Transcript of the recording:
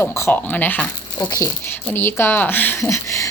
ส่งของนะคะ โอเค วันนี้ก็